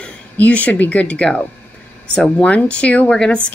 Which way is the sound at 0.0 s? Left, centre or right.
Centre.